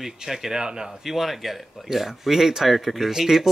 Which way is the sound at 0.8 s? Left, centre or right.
Centre.